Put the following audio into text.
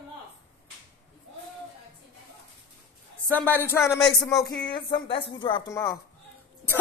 Somebody trying to make some more kids. That's who dropped them off.